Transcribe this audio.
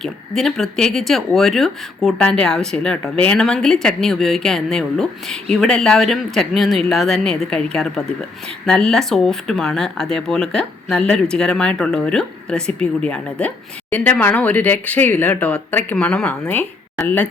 ഇതിന് പ്രത്യേകിച്ച് ഒരു കൂട്ടാന്റെ ആവശ്യമില്ല കേട്ടോ. വേണമെങ്കിൽ ചട്നി ഉപയോഗിക്കാം എന്നേ ഉള്ളൂ. ഇവിടെ എല്ലാവരും ചട്നിയൊന്നും ഇല്ലാതെ തന്നെ ഇത് കഴിക്കാറ് പതിവ്. നല്ല സോഫ്റ്റുമാണ്, അതേപോലൊക്കെ നല്ല രുചികരമായിട്ടുള്ള ഒരു റെസിപ്പി കൂടിയാണിത്. ഇതിന്റെ മണം ഒരു രക്ഷയുമില്ല കേട്ടോ, അത്രയ്ക്ക് മണമാണേ. നല്ല.